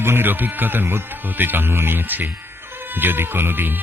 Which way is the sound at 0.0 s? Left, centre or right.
Right.